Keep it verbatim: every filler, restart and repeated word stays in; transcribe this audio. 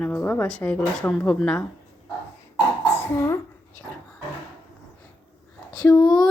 না বাবা, বাসায় এগুলো সম্ভব না। আচ্ছা।